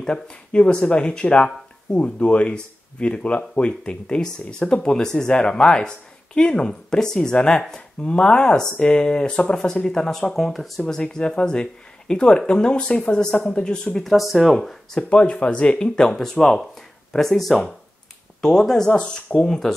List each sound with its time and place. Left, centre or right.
0.1 s speech: centre
10.8 s speech: centre
13.9 s speech: centre
15.0 s speech: left